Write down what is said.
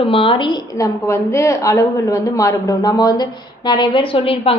மாறி நமக்கு வந்து அளவுகள் வந்து மாறுபடும். நம்ம வந்து நிறைய பேர் சொல்லியிருப்பாங்க.